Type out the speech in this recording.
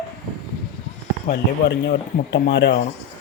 പല്ല് പറഞ്ഞ മുട്ടന്മാരാവണം.